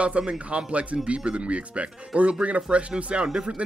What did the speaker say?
Something complex and deeper than we expect, or he'll bring in a fresh new sound different than